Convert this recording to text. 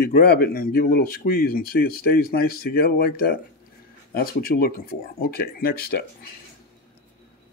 You grab it and then give a little squeeze and see it stays nice together like that. That's what you're looking for. Okay, next step.